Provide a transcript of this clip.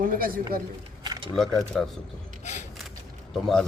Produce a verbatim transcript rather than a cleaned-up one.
भूमिका स्वीकारली. तुला काय त्रास होतो? तो माझा.